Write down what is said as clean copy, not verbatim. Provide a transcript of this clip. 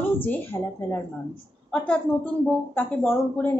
আমি যে হেলা ফেলার মানুষ, অর্থাৎ নতুন বউ তাকে বরণ করে।